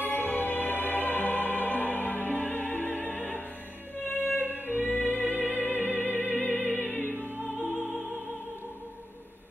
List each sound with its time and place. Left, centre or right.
0.0 s music: left